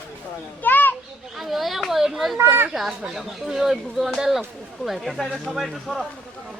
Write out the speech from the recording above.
আমি ওই নদীতে উঠে আসলাম, তুমি ওই ভগবান কুলাইতাম।